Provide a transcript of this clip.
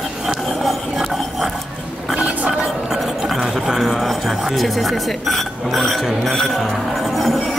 Nah, sudah jadi ya. Emulgelnya sudah.